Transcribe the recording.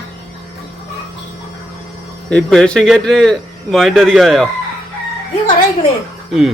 ഈ പേർഷ്യൻ കാറ്റിന് വാങ്ങിയിട്ട് അധികമായോ? ഇത് കുറേ.